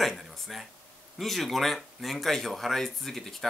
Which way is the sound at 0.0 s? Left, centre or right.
Centre.